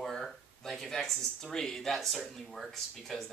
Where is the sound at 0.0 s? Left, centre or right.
Centre.